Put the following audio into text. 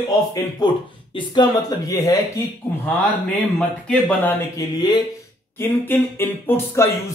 Of input, इसका मतलब यह है कि कुम्हार ने मटके बनाने के लिए किन किन इनपुट्स का यूज।